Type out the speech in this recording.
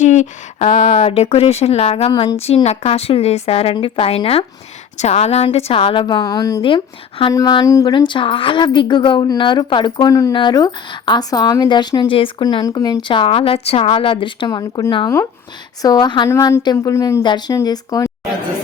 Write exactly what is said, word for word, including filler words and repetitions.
Decoration లాగా మంచి నకాషులు చేశారండి పైన. చాలా అంటే చాలా బాగుంది. హనుమాన్ కూడా చాలా బిగ్గుగా ఉన్నారు, పడుకొని ఉన్నారు. ఆ స్వామి దర్శనం చేసుకున్నందుకు మేము చాలా చాలా అదృష్టం అనుకున్నాము. సో హనుమాన్ టెంపుల్ మేము దర్శనం చేసుకొని.